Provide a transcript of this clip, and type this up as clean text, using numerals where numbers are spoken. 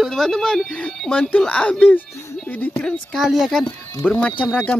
Teman-teman, mantul abis. Ini keren sekali ya kan. Bermacam ragam.